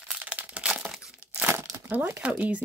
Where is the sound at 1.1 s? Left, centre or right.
Right.